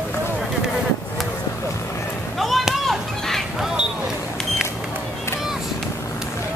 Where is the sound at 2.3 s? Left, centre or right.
Centre.